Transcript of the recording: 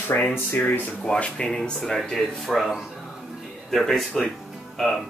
Train series of gouache paintings that I did from, they're basically